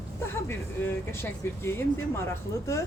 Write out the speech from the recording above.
Daha bir qəşəng bir geyimdir, maraqlıdır.